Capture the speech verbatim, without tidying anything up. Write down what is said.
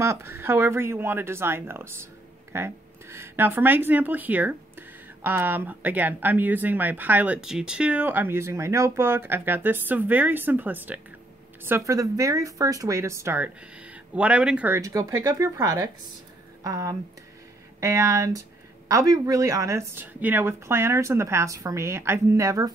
Up however you want to design those, okay? Now for my example here, um, again, I'm using my Pilot G two, I'm using my notebook, I've got this, so very simplistic. So for the very first way to start, what I would encourage, go pick up your products. Um, and I'll be really honest, you know, with planners in the past for me, I've never